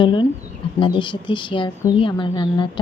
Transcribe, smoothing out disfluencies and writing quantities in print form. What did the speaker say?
চলুন আপনাদের সাথে শেয়ার করি আমার রান্নাটা।